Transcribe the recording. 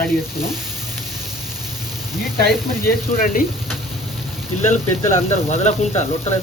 Ready చేస్తున్నాం. ఈ type మీరు చేసి చూడండి, పిల్లలు పెద్దలు అందరూ వదలకుండా లొట్టలు.